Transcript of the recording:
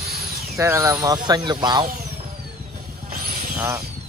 Xe này là màu xanh lục bảo. Đó.